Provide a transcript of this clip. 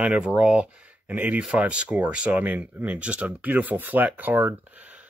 Overall and 85 score. So, I mean, just a beautiful flat card.